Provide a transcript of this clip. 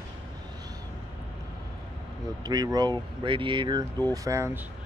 The 3-row radiator, dual fans.